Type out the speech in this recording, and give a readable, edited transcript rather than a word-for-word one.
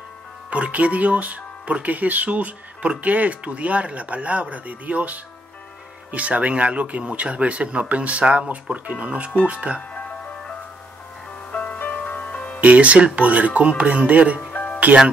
¿Por qué Dios? ¿Por qué Jesús? ¿Por qué estudiar la palabra de Dios? Y saben algo que muchas veces no pensamos porque no nos gusta. Es el poder comprender que